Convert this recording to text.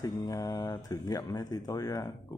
Trình thử nghiệm thì tôi cũng.